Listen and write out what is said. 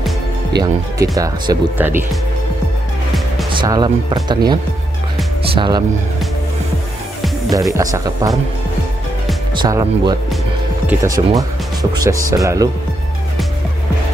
Yang kita sebut tadi. Salam pertanian, salam dari Asaka Farm, salam buat kita semua, sukses selalu.